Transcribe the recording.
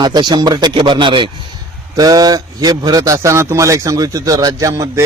आता 100% भरणार आहे. तर हे भरत असताना तुम्हाला एक सांगू इच्छितो, राज्यामध्ये.